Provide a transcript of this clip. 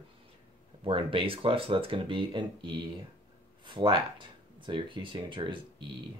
We're in bass clef, so that's going to be an E flat. So your key signature is E.